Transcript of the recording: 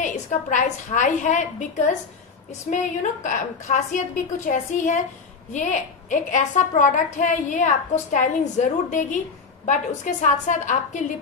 इसका price high है because इसमें खासियत भी कुछ ऐसी है। ये एक ऐसा प्रोडक्ट है, ये आपको स्टाइलिंग ज़रूर देगी, बट उसके साथ साथ आपके लिप।